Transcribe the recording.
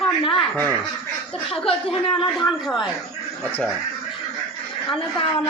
কম না। হ্যাঁ। তো করছে আমি আনা ধান খাওয়াই। আচ্ছা। আনা তা।